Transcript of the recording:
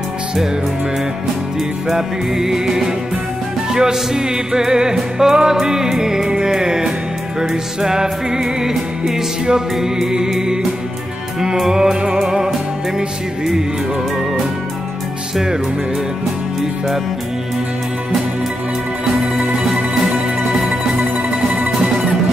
ξέρουμε τι θα πει. Ποιος είπε ότι είναι χρυσάφι η σιωπή; Μόνο εμείς οι δύο ξέρουμε τι θα πει.